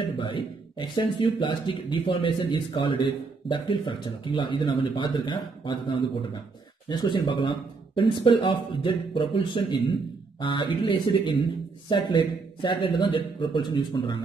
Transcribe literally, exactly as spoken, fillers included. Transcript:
By extensive plastic deformation is called ductile fracture. ஓகேங்களா? இது நான் கொஞ்சம் பார்த்துருக்கேன், பார்த்து தான் வந்து போட்டிருக்கேன். நெக்ஸ்ட் கொஸ்டின் பார்க்கலாம். Principle of jet propulsion in utilised in satellite. Satellite தான் jet propulsion use பண்றாங்க.